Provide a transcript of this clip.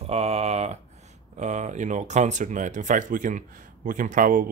you know, concert night. In fact, we can probably